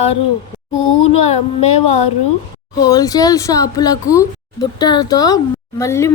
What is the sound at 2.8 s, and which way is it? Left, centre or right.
A woman's voice, centre.